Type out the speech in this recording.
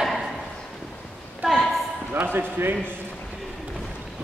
Thanks. Last exchange.